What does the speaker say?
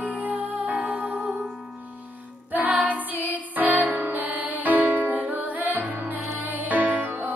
Backseat serenade, little hand grenade.